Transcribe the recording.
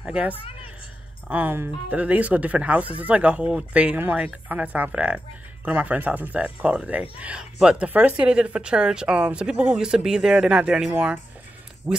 I guess. They used to go to different houses. It's like a whole thing. I'm like, I don't got time for that. Go to my friend's house instead. Call it a day. But the first year they did it for church, some people who used to be there, they're not there anymore. We